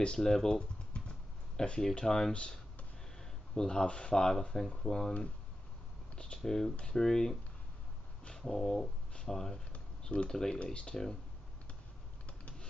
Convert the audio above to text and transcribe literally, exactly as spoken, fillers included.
This label a few times. We'll have five, I think. One, two, three, four, five. So we'll delete these two.